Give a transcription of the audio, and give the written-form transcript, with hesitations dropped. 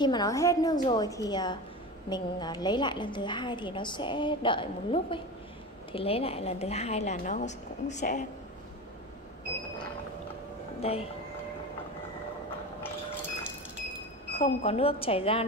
Khi mà nó hết nước rồi thì mình lấy lại lần thứ hai thì nó sẽ đợi một lúc ấy, thì lấy lại lần thứ hai là nó cũng sẽ đây, không có nước chảy ra.